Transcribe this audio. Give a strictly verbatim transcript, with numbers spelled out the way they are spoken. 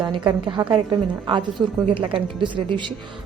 आणि कारण की हा कार्यक्रम आहे ना आजच उरकून घेतला, कारण की दुसऱ्या दिवशी.